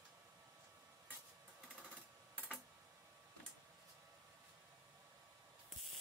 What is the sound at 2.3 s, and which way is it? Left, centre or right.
Computer keyboard, centre.